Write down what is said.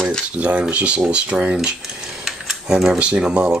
Its design was just a little strange. I'd never seen a model